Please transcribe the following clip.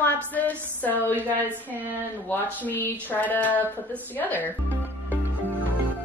Lapse this so you guys can watch me try to put this together.